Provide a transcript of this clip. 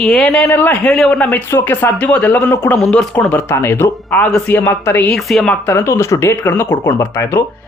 ಏನೇನೆಲ್ಲ ಹೇಳಿ ಅವ್ರನ್ನ ಮೆಚ್ಚಿಸೋಕೆ ಸಾಧ್ಯವೋ ಅದೆಲ್ಲವನ್ನು ಕೂಡ ಮುಂದುವರ್ಸ್ಕೊಂಡು ಬರ್ತಾನೆ ಇದ್ರು. ಆಗ ಸಿಎಂ ಆಗ್ತಾರೆ, ಈಗ ಸಿಎಂ ಆಗ್ತಾರೆ ಅಂತ ಒಂದಷ್ಟು ಡೇಟ್ಗಳನ್ನು ಕೊಡ್ಕೊಂಡು ಬರ್ತಾ ಇದ್ರು.